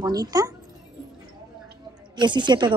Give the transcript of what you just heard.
Bonita. 17.